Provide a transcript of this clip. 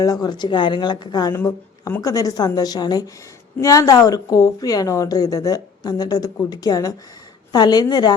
കുറച്ച് കാര്യങ്ങളൊക്കെ കാണുമ്പോൾ നമുക്കതൊരു സന്തോഷമാണ്. ഞാൻ ദാ ഒരു കോഫിയാണ് ഓർഡർ ചെയ്തത്. എന്നിട്ടത് കുടിക്കുകയാണ്. തലേന്ന്.